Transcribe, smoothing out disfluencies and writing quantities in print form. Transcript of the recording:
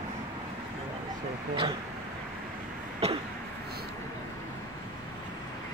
So.